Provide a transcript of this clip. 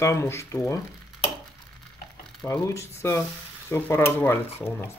Потому что получится, все поразвалится у нас.